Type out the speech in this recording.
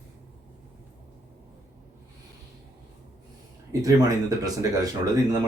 ഇത്രയുമാണ് ഇന്നത്തെ ഡ്രസ്സിന്റെ കളക്ഷൻ ഉള്ളത്. ഇന്ന് നമ്മൾ